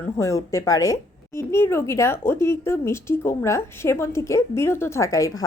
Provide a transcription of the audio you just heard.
হয়ে উঠতে পারে। কিডনির রোগীরা অতিরিক্ত মিষ্টি কুমড়া সেবন থেকে বিরত থাকাই ভালো।